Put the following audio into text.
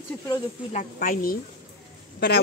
To throw the food like by me, but I.